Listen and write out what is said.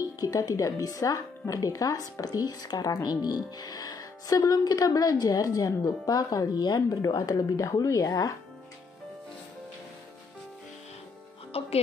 kita tidak bisa merdeka seperti sekarang ini. Sebelum kita belajar, jangan lupa kalian berdoa terlebih dahulu ya. Oke,